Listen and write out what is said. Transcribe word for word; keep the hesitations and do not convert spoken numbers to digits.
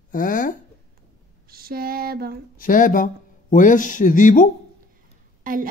آه؟ شاب. شاب. ويشذب.